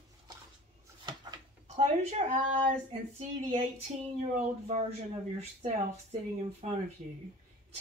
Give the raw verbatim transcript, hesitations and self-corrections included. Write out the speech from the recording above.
Close your eyes and see the eighteen-year-old version of yourself sitting in front of you.